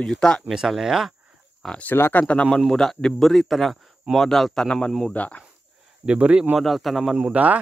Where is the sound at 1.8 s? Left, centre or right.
Left.